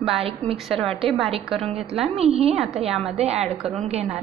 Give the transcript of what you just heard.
बारीक मिक्सर वाटे बारीक करून घेतला. मी हे आता यामध्ये ॲड करून घेणार.